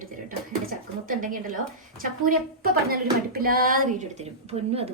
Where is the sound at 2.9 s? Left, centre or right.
Right.